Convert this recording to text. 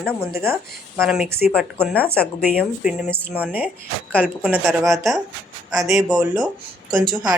ముందుగా మనం మిక్సీ పట్టుకున్న సగ్గుబియ్యం పిండి మిశ్రమాన్ని కలుపుకున్న తర్వాత అదే బౌల్లో కొంచెం హాట్.